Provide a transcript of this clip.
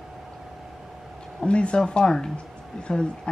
Only so far, because